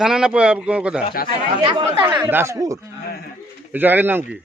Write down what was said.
থানা না কোথা? দাসপুর। এই জায়গাটির নাম কি?